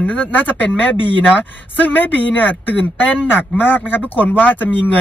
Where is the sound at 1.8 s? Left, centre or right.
Left.